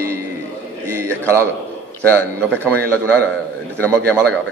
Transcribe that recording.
Y escalado. O sea, no pescamos ni en la Tunara, tenemos aquí a Málaga.